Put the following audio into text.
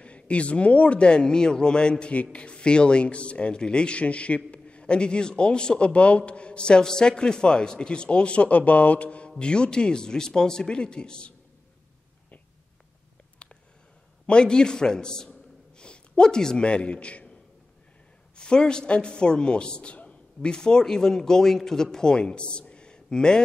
is more than mere romantic feelings and relationship, and it is also about self-sacrifice. It is also about duties, responsibilities. My dear friends, what is marriage? First and foremost, before even going to the points, marriage